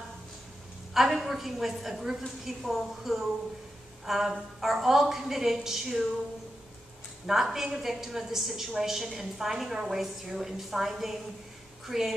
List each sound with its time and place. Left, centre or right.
0.9 s a woman's voice: centre
7.2 s a woman's voice: centre